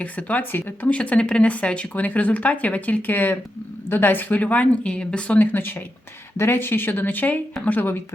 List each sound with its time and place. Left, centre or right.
0.0 s speech: left
0.9 s speech: centre
5.4 s speech: left